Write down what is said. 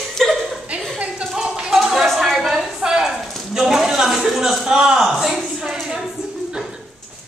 Anything. Yo, what did I miss una stars?